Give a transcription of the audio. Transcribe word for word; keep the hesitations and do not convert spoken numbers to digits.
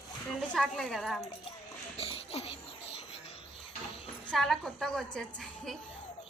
రెండు చాట్లే కదా, చాలా కొత్తగా వచ్చేసాయి.